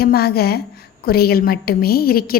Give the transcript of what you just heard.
அதிகமாக குறைகள் மட்டுமே இருக்கிறது.